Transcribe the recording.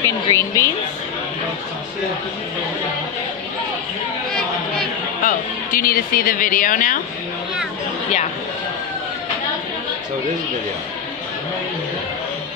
And green beans? Oh, do you need to see the video now? Yeah. So it is a video.